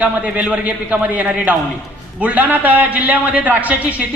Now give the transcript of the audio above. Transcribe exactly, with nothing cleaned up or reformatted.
पिकामध्ये, वेलवर्गीय पिकामध्ये येणारी डावणी. बुलढाणा त- जिल्ह्यामध्ये द्राक्षाची शेती.